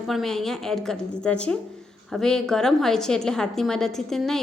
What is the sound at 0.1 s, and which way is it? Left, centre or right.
A woman's voice, centre.